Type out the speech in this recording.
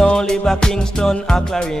Don't live a Kingston or Clarendon.